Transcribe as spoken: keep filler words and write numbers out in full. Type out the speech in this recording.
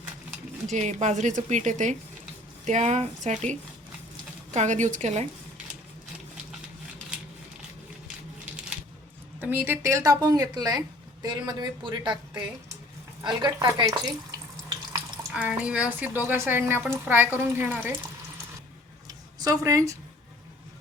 जे बाजरीचं पीठ येते त्यासाठी कागद यूज केला आहे. तर मी इथे तेल तापवून घेतलं आहे. तेलमध्ये मी पुरी टाकते, अलगद टाकायची आणि व्यवस्थित दोघा साईडने आपण फ्राय करून घेणार आहे. So friends.